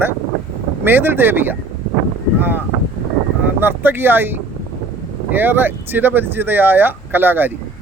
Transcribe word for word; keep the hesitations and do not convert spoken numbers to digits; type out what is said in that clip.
മേതിൽ ദേവിക, ആ, ആ, നർത്തകിയായി ഏറെ ചിരപരിചിതയായ കലാകാരി.